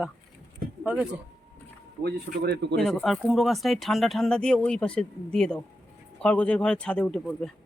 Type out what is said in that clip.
হয়ে গেছে। ওই যে ছোট করে একটু করে। আর কুমড়ো গাছটাই ঠান্ডা ঠান্ডা দিয়ে ওই পাশে দিয়ে দাও, খরগোশের ঘরের ছাদে উঠে পড়বে।